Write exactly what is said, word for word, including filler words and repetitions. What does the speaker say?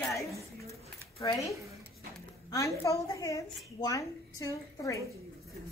Guys, ready? Unfold the hands. One, two, three.